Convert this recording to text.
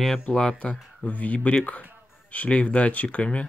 Плата, вибрик, шлейф датчиками.